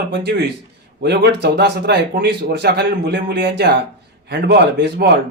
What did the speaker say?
25 वयोगट 14, 17, 19 वर्षाखालील मुले मुली यांच्या हँडबॉल, बेसबॉल.